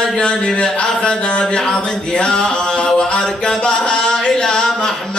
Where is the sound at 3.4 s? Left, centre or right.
Left.